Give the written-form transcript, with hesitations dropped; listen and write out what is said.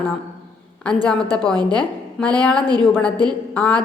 അഞ്ചാമത്തെ പോയിന്റ്, മലയാള നിരൂപണത്തിൽ